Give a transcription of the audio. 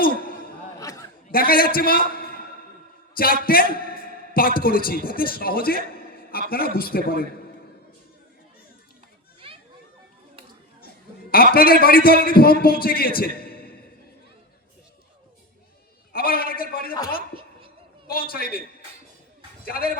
দেখা যাচ্ছে মা? চারটে পার্ট করেছি যাতে সহজে আপনারা বুঝতে পারেন। আপনাদের বাড়িতে অলরেডি ফর্ম পৌঁছে গিয়েছে, আবার অনেকের বাড়িতে ফর্ম পৌঁছায়নি। যাদের